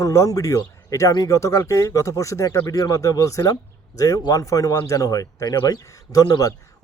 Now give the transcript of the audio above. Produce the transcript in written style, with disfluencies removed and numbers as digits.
Long video, এটা আমি গত পরশুদিন একটা ভিডিওর মাধ্যমে বলছিলাম যে 1.1 যেন হয়, তাই না ভাই? ধন্যবাদ।